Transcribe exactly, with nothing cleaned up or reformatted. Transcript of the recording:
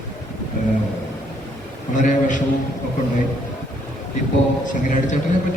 ഏഹ് വളരെ വിഷമവും ഒക്കെ ഉണ്ടായി. ഇപ്പോൾ ശങ്കരാടി ചേട്ടനെ പറ്റി.